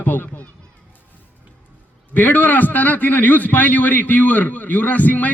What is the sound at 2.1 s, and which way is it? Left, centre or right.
A man's voice, left.